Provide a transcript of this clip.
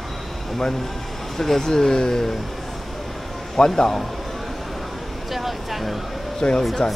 我们这个是环岛最后一站，最后一站。